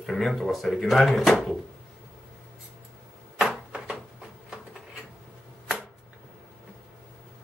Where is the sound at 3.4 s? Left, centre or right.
Centre.